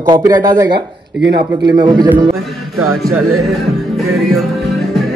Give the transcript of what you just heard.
Copyright आ जाएगा, लेकिन आप लोग के लिए मैं वो भी जलूंगा। चले।